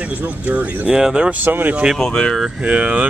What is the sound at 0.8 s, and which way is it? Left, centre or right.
Speech, centre.